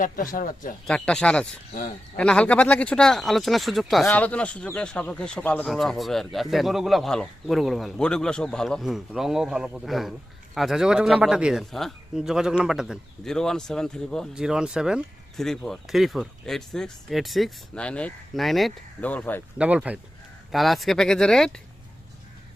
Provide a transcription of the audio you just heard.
চারটা সার বাচ্চা। চারটা সার আছে। হ্যাঁ। কেন হালকা পাতলা কিছুটা আলোচনার সুযোগ তো আছে। হ্যাঁ, আলোচনার সুযোগে সাপেক্ষে সব আলোচনা হবে আর কি। আজকে দেন। গরুগুলো ভালো, গরুগুলো ভালো, বডিগুলো সব ভালো, রঙও ভালো প্রতিটা গরু। আচ্ছা, যোগাযোগ নাম্বারটা দিয়ে দেন। হ্যাঁ, যোগাযোগ নাম্বারটা দেন। 01734 017 34 34 86 86 98 98 55। 55। তাহলে আজকে প্যাকেজের রেট?